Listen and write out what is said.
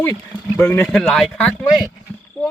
ยเบิ่งเนี่ยหลายคักเว้ย ว้